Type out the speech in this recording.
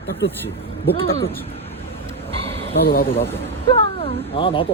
딱 좋지. 먹기 딱 좋지. 나도, 나도, 나도. 아, 나도.